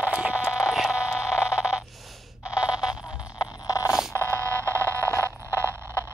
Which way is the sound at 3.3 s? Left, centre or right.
Left.